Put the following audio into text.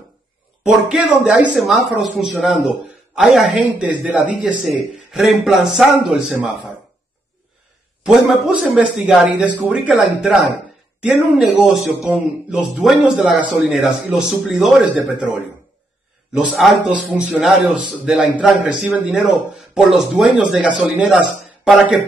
¿Por qué donde hay semáforos funcionando hay agentes de la DGC reemplazando el semáforo? Pues me puse a investigar y descubrí que la Intrant tiene un negocio con los dueños de las gasolineras y los suplidores de petróleo. Los altos funcionarios de la Intrant reciben dinero por los dueños de gasolineras para que